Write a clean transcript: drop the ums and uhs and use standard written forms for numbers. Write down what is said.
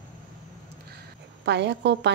पाया को।